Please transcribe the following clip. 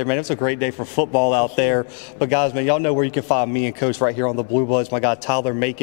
Man, it's a great day for football out there. But guys, man, y'all know where you can find me and Coach right here on the Bluebloods. My guy Tyler Macon.